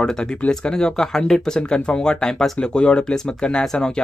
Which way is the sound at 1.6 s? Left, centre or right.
Left.